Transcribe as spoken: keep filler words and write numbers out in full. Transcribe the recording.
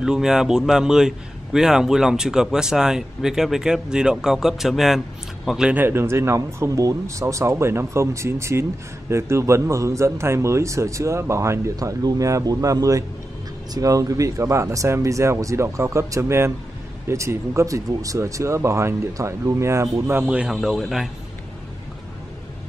Lumia bốn ba mươi, quý hàng vui lòng truy cập website w w w chấm di động cao cấp chấm vn hoặc liên hệ đường dây nóng không bốn sáu sáu bảy năm không chín chín để tư vấn và hướng dẫn thay mới, sửa chữa, bảo hành điện thoại Lumia bốn ba mươi. Xin cảm ơn quý vị các bạn đã xem video của di động cao cấp chấm vn, địa chỉ cung cấp dịch vụ sửa chữa bảo hành điện thoại Lumia bốn ba mươi hàng đầu hiện nay.